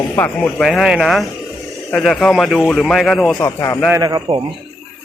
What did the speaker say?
ผมปักหมุดไว้ให้นะ ถ้าจะเข้ามาดูหรือไม่ก็โทรสอบถามได้นะครับผม